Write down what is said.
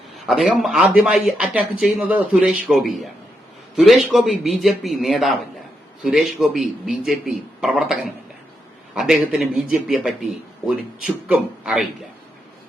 അദ്ദേഹം ആദ്യമായി അറ്റാക്ക് ചെയ്യുന്നത് സുരേഷ് ഗോപിയെയാണ്. Suresh Gopi BJP നേതാവല്ല, Suresh Gopi BJP പ്രവർത്തകനുമല്ല. അദ്ദേഹത്തിന് ബിജെപിയെ പറ്റി ഒരു ചുക്കും അറിയില്ല.